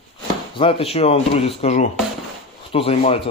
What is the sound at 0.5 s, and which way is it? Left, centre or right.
Speech, centre.